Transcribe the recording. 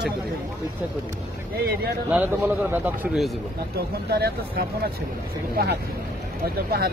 ইচ্ছা করি। এই এরিয়াটা নাহলে তো মনে করো বেদাত শুরু হয়ে যাবে। না, তখন তার এত স্থাপনা ছিল না, শুধু পাহাড় ছিল, হয়তো পাহাড়।